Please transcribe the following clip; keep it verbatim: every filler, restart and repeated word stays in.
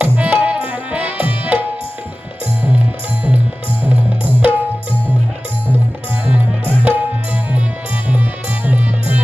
(no speech)